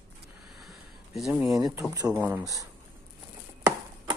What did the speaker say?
Bizim yeni tok çobanımız.